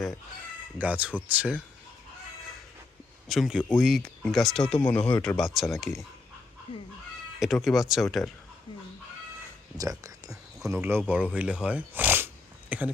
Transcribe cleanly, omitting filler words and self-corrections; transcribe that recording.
গাছ হচ্ছে। চুমকি, ওই গাছটাও তো মনে হয় ওটার বাচ্চা নাকি? এটাও কি বাচ্চা ওটার? যাক, এখন ওগুলাও বড় হইলে হয়। এখানে।